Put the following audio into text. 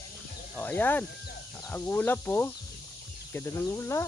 Oh, ayan. Ang ulap po. Ganda ng ulap.